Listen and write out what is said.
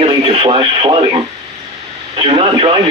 Lead to flash flooding. Do not drive.